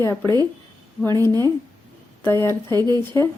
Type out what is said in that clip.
આપણી વણીને તૈયાર થઈ ગઈ છે.